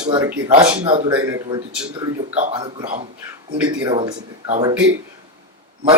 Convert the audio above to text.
వారికి రాశినాథుడైనటువంటి చంద్రుడి యొక్క అనుగ్రహం ఉండి తీరవలసిందే. కాబట్టి మరి.